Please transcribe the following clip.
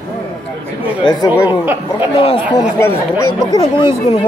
Ese güey, ¿por qué no vas tú a los bailes? ¿Por qué no comienzas con los